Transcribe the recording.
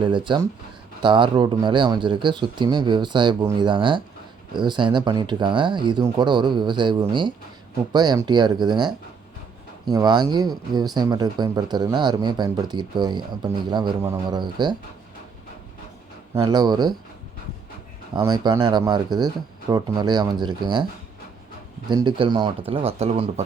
லட்சம். தார் ரோடு மேலே அமைஞ்சிருக்கு. சுற்றியுமே விவசாய பூமி தாங்க. விவசாயம் தான் பண்ணிகிட்ருக்காங்க. இதுவும் கூட ஒரு விவசாய பூமி. இப்போ எம்டியாக இருக்குதுங்க. நீங்கள் வாங்கி விவசாயம் பண்ணுறதுக்கு பயன்படுத்துறதுன்னா அருமையாக பயன்படுத்திக்கிட்டு போய் பண்ணிக்கலாம். வருமானம் வரதுக்கு நல்ல ஒரு அமைப்பான இடமா இருக்குது. ரோட்டு மேலேயே அமைஞ்சிருக்குங்க. திண்டுக்கல் மாவட்டத்தில் வத்தலகுண்டு.